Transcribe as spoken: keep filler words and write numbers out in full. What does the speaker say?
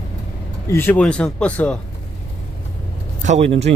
이십오 인승 버스 타고 있는 중입니다.